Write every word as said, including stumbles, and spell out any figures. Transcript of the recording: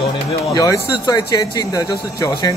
有一次最接近的就是九千。